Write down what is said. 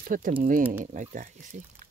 Put them leaning like that, you see?